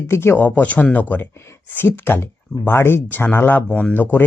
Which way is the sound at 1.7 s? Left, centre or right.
Left.